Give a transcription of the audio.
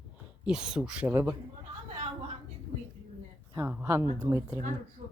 І суше. Мами, а у Ганни Дмитрівни. А, Ганни Дмитрівни. Кажуть, що.